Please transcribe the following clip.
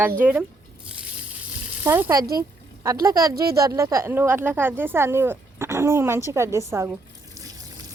Cut చేయడం సరే, cut చేయి. అట్లా కట్ చేయదు. అట్లా నువ్వు అట్లా కట్ చేస్తే అన్నీ నేను మంచిగా కట్ చేస్తావు.